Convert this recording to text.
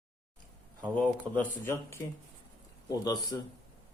Hava o kadar sıcak ki odası.